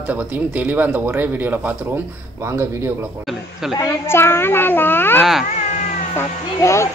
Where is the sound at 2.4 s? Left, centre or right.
Right.